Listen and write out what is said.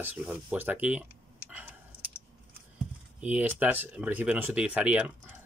Puesta aquí. Y estas en principio no se utilizarían.